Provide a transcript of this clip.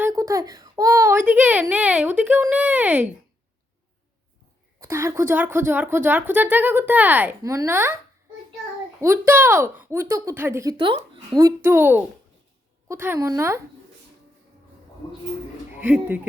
কোথায়? ও ওইদিকে নেই, ওদিকেও নেই। কোথায়? আর খোঁজো, আর খোঁজো, আর খোঁজো, আর খোঁজার জায়গা কোথায় মুন্না? ওই তো, ওই তো, কোথায় দেখি তো? ওই তো, কোথায় মুন্না? দেখে।